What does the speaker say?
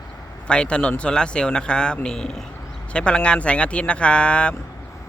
ไฟถนนโซลาร์เซลล์นะครับ นี่ ใช้พลังงานแสงอาทิตย์นะครับ